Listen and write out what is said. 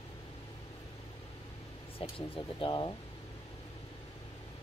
Sections of the doll.